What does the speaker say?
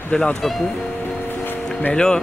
de l'entrepôt. Mais là,